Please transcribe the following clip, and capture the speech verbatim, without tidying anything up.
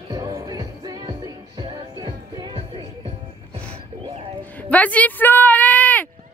Vas-y Flo, allez!